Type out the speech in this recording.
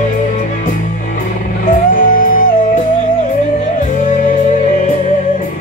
(no speech)